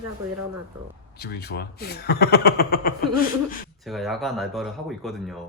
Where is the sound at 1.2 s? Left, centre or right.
Left.